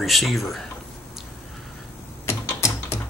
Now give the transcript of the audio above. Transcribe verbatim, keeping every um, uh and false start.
Receiver.